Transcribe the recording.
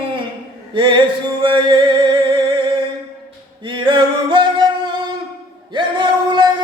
இயேசுவையே. இரவு பகல் என உலக.